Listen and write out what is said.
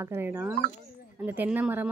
பார்க்குற இடம் அந்த தென்னை மரமாக.